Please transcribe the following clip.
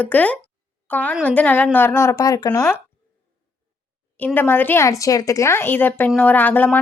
Corn வந்து நல்லா நொர நொரப்பாக இருக்கணும். இந்த மாதிரி அடித்து எடுத்துக்கலாம். இதை இப்போ இன்னொரு அகலமான